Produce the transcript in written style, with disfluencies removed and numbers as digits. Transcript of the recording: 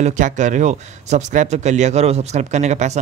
लोग क्या कर रहे हो, सब्सक्राइब तो कर लिया करो, सब्सक्राइब करने का पैसा।